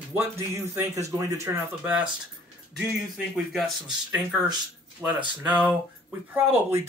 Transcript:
What do you think is going to turn out the best? Do you think we've got some stinkers? Let us know. We probably